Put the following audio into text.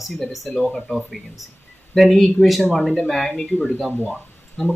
That is the low cut off frequency. Then ഈ equation വണ്ണിന്റെ magnitude എടുക്കാൻ പോവാണ്. നമുക്ക്.